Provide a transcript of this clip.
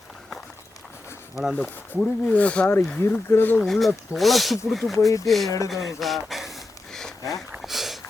ஆனால் அந்த குருவி சார் இருக்கிறத உள்ள தொலைச்சி பிடிச்சி போயிட்டு எடுக்கணும் சார்.